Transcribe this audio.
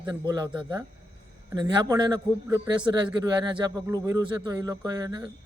બોલાવતા હતા અને ત્યાં પણ એને ખૂબ પ્રેશરાઇઝ કર્યું. એને જ્યાં પગલું ભર્યું છે તો એ લોકોએ એને.